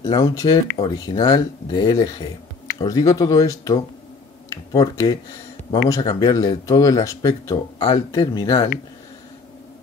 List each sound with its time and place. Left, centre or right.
0.0 s speech: centre